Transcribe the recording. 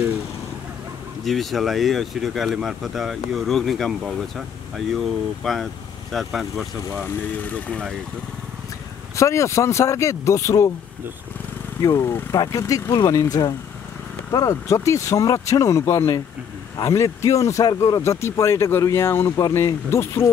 जीविसलाई सिडिओ कार्यालय मार्फत यो रोक्ने काम भएको छ। यो 4-5 वर्ष भयो हामीले यो रोक्न लागेको। सर, यो संसारकै दोस्रो यो प्राकृतिक पुल भनिन्छ, तर जति संरक्षण हुनुपर्ने हामीले त्यो अनुसारको र जति पर्यटकहरू यहाँ आउनुपर्ने दोस्रो।